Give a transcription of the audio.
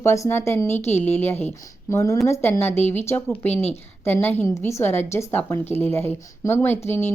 उपासना त्यांनी केलेली आहे. म्हणूनच त्यांना देवीच्या कृपेने त्यांना हिंदवी स्वराज्य स्थापन केलेले आहे. मग मैत्रिणी.